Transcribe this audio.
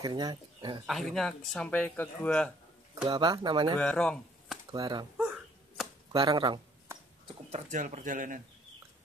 Akhirnya sampai ke gua. Gua apa namanya? Gua Rong. Gua Rong. Gua Rong Rong. Cukup terjal perjalanan.